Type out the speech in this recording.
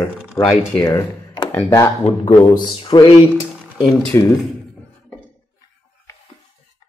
Right here, and that would go straight into